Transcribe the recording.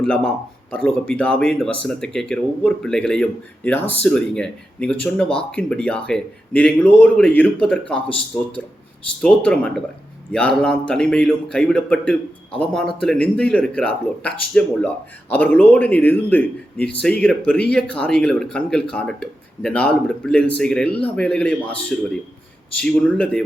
பண்ணலாமா? பரலோக பிதாவே, இந்த வசனத்தை கேட்கிற ஒவ்வொரு பிள்ளைகளையும் நீர் ஆசீர்வதிங்க. நீங்க சொன்ன வாக்கின்படியாக நீர் எங்களோடு கூட இருப்பதற்காக ஸ்தோத்திரம், ஸ்தோத்திரம் ஆண்டவரே. யாரெல்லாம் தனிமையிலும் கைவிடப்பட்டு அவமானத்தில் நிந்தையில் இருக்கிறார்களோ, touch them O Lord. அவர்களோடு நீர் இருந்து நீர் செய்கிற பெரிய காரியங்களை அவர் கண்கள் காணட்டும். இந்த நாள் உம்முடைய பிள்ளைகள் செய்கிற எல்லா வேலைகளையும் ஆசீர்வதியும். ஜீவனுள்ள தேவ.